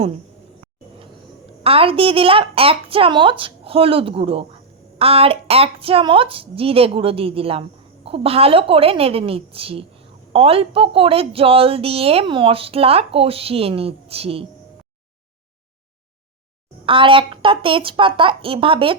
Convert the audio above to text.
আর দিয়ে দিলাম 1 চামচ হলুদ গুঁড়ো আর 1 চামচ জিরে গুঁড়ো দিয়ে দিলাম। খুব ভালো করে নেড়ে নিচ্ছি। অল্প করে জল দিয়ে মশলা কষিয়ে নিচ্ছি। আর একটা তেজপাতা এভাবে।